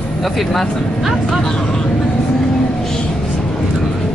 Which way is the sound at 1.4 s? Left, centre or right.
Centre.